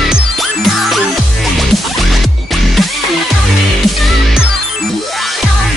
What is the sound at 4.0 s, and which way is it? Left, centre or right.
Music, centre.